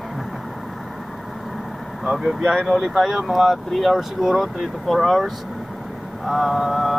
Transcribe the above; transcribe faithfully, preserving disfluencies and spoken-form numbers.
Uh, biyahe na ulit tayo, mga three hours siguro, three to four hours. Ah...